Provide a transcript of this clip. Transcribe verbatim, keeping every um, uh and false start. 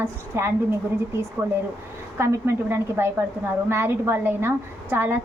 Stand మీ గురించి తీసుకోలేరు. Commitment ఇవ్వడానికి భయపడుతున్నారు. మ్యారీడ్ వాళ్ళైనా చాలా.